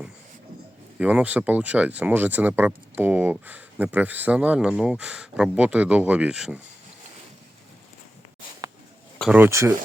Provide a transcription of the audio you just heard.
І воно все виходить. Може, це не професіонально, але працює довговічно. Короче,